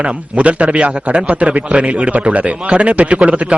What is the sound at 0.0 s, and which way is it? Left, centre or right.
A man's voice, right.